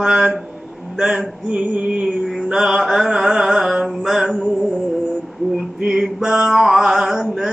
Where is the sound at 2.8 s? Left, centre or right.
Centre.